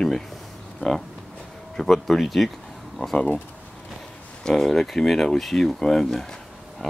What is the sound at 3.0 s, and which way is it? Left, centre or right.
Speech, left.